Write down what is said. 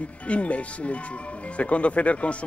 immessi nel circuito. Secondo Federconsumatori